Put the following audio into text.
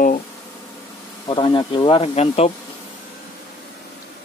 Orangnya keluar kan top.